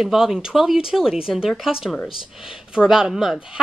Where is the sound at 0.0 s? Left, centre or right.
Centre.